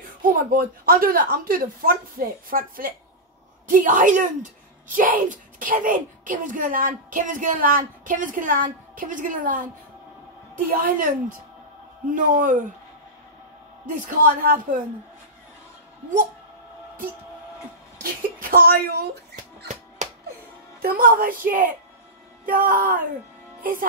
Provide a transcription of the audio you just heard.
Oh my god, I'm doing the front flip, front flip. The island! James! Kevin! Kevin's gonna land, Kevin's gonna land, Kevin's gonna land, Kevin's gonna land. The island! No. This can't happen. What? Kyle! The mothership! No! It's